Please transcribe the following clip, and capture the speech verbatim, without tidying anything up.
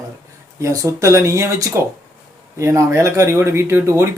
என் சொத்தெல்லாம் நீ ஏன் வச்சுக்கோ, ஏன் நான் வேலைக்காரியோட வீட்டை விட்டு ஓடி.